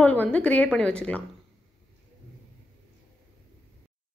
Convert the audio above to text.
Role வந்து create பண்ணி வச்சுக்கலாம்.